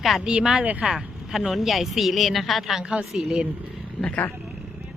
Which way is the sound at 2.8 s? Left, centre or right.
Centre.